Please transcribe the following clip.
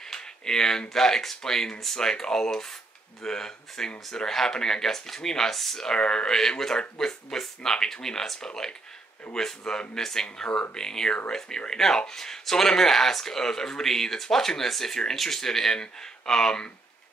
And that explains like all of the things that are happening, I guess, between us, or with not between us, but like with the missing her being here with me right now. So what I'm going to ask of everybody that's watching this, if you're interested in